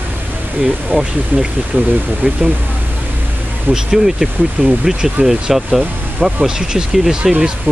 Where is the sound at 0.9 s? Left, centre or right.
Centre.